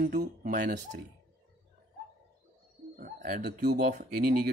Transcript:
Into minus 3 at the cube of any negative.